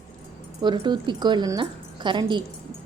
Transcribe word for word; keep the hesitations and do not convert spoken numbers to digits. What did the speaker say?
ஒரு tooth pico இல்லைன்னா கரண்டி.